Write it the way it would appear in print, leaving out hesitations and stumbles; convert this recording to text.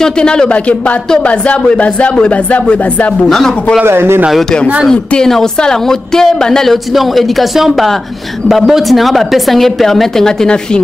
Te, nalobake bato baza boye, baza boye, baza boye, baza boye. Nano popola baene na yo te ya mosala. Nanu te, na kosala yango te banda lelo ti. Donc éducation baboti na nga bapesanga, epermettre nga te nafinga.